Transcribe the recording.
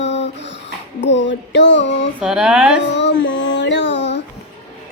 ગોટો. સરસ. ગોમળો.